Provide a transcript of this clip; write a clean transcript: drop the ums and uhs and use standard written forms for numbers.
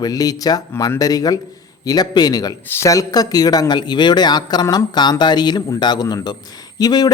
വെള്ളീച്ച, മണ്ടരികൾ, ഇലപ്പേനുകൾ, ശൽക്ക കീടങ്ങൾ ഇവയുടെ ആക്രമണം കാന്താരിയിലും ഉണ്ടാകുന്നുണ്ട്. ഇവയുടെ